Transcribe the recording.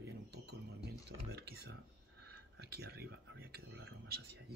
Bien un poco el movimiento. A ver, quizá aquí arriba habría que doblarlo más hacia allí.